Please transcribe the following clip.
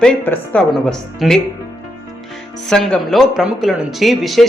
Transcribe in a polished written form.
ప్రస్తావన వస్తుంది. సంఘంలో ప్రముఖుల నుంచి విశేష.